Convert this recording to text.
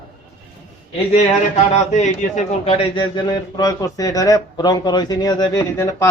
এই যে এখানে কাঠ আছে, এটি সেগুন কাঠ, এই যে একজনের ক্রয় করছে, এটারে রং করা হয়েছে, নিয়ে যাবে। এই জন্য।